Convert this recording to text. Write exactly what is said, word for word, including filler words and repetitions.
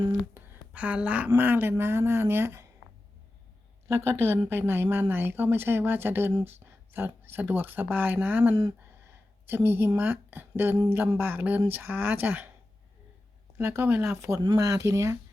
ภาระมากเลยนะหน้าเนี้ย แล้วก็เดินไปไหนมาไหนก็ไม่ใช่ว่าจะเดินสะสะดวกสบายนะ มันจะมีหิมะเดินลำบากเดินช้าจ้ะ แล้วก็เวลาฝนมาทีเนี้ย